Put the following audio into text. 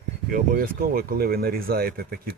І обов'язково, коли ви нарізаєте такі